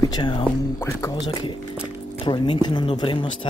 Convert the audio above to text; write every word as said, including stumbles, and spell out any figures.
Qui c'è un qualcosa che probabilmente non dovremmo stare.